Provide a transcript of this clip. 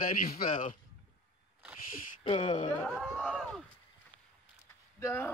Then he fell. No! No!